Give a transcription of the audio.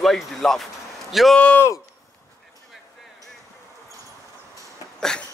Why you dey laugh? Yo!